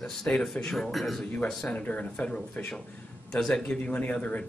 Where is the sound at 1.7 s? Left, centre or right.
Left.